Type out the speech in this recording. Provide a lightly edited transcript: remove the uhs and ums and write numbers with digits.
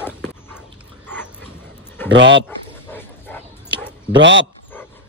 Drop. Drop.